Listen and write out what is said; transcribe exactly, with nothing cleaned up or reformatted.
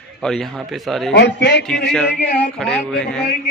और यहाँ पे सारे और फेंक के नहीं टीचर देंगे, हम हाथ में खड़े हुए हैं। पकड़ाएंगे।